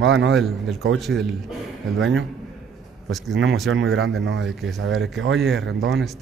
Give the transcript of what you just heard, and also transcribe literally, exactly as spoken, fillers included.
¿No? Del, del coach y del, del dueño, pues es una emoción muy grande, ¿no? De que saber que, oye, Rendón, este,